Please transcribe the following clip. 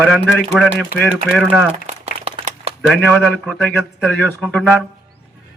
వారందరికీ కూడా నేను పేరు పేరున ధన్యవాదాలు, కృతజ్ఞతలు తెలియజేసుకుంటున్నాను.